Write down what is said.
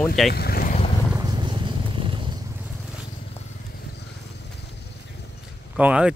Anh chị. Còn ở.